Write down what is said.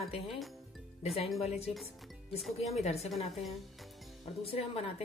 बनाते हैं डिज़ाइन वाले चिप्स, जिसको कि हम इधर से बनाते हैं, और दूसरे हम बनाते